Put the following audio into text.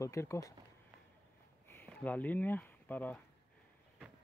Cualquier cosa. La línea para.